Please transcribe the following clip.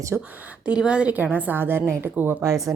തിരുവാതിരയ്ക്കാണ് സാധാരണയായിട്ട് കൂവപ്പായസം.